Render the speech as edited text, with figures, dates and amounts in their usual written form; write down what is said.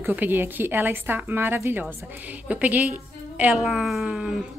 Que eu peguei aqui, ela está maravilhosa. Eu peguei ela.